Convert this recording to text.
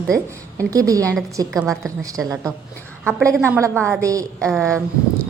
എനിക്ക് ബിരിയാണിയുടെ ചിക്കൻ വറുത്തിടുന്ന ഇഷ്ടമല്ല കേട്ടോ. അപ്പോഴേക്കും നമ്മൾ വാതി.